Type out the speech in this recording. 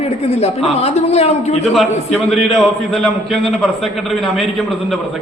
എടുക്കുന്നില്ല. പിന്നെ മാധ്യമങ്ങളെയാണ് ഇത് മുഖ്യമന്ത്രി. മുഖ്യമന്ത്രിയുടെ ഓഫീസല്ല, മുഖ്യമന്ത്രിയുടെ പ്രസ് സെക്രട്ടറി, പിന്നെ American president press.